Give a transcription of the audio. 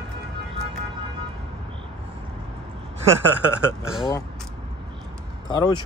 Здорово. Короче,